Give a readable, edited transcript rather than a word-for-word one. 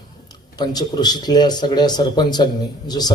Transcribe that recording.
पंचक्रोशीतल्या सगळ्या सरपंचांनी जो.